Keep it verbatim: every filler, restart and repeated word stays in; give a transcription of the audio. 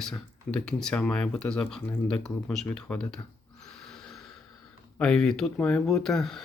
До кінця має бути запханий, деколи може відходити. I V тут має бути.